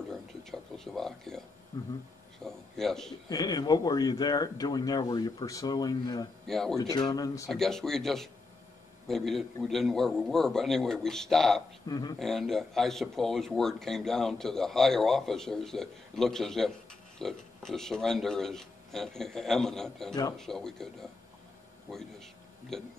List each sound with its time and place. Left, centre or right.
0.1 s a sound: centre
1.7 s speech: centre
2.4 s a man's voice: centre
3.3 s speech: centre
6.4 s speech: centre
6.8 s speech: centre
7.4 s speech: centre
11.9 s speech: centre
12.2 s a man's voice: centre